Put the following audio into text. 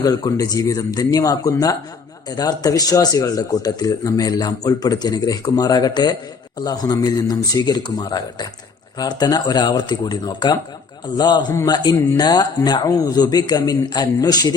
കൊണ്ട് ജീവിതം ധന്യമാക്കുന്ന യഥാർത്ഥ വിശ്വാസികളുടെ കൂട്ടത്തിൽ നമ്മയെല്ലാം ഉൾപ്പെടുത്തി അനുഗ്രഹിക്കുമാറാകട്ടെ. അള്ളാഹു നമ്മിൽ നിന്നും സ്വീകരിക്കുമാറാകട്ടെ. പ്രാർത്ഥന ഒരാവർത്തി കൂടി നോക്കാം. അല്ലാഹുമ്മ ഇന്നാ നഊദു ബിക മിൻ അൻ.